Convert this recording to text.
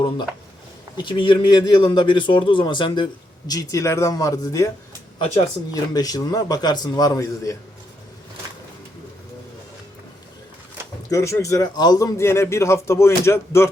Zorunda. 2027 yılında biri sorduğu zaman sen de GT'lerden vardı diye açarsın 25 yılına bakarsın var mıydı diye. Görüşmek üzere. Aldım diyene bir hafta boyunca 4